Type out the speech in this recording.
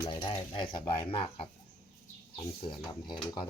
รายได้ได้สบายมากครับ ทำเสื่อลำแทนก็